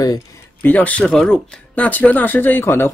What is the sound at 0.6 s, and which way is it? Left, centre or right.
Speech, left.